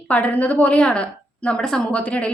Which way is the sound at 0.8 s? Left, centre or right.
Left.